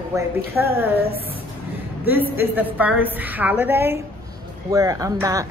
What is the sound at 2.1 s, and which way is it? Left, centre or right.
A woman's voice, centre.